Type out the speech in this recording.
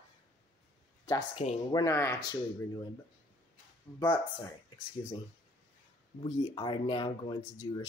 Just kidding, we're not actually renewing, but sorry, excuse me. We are now going to do a